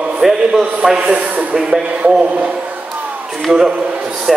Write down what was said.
Valuable spices to bring back home to Europe to sell.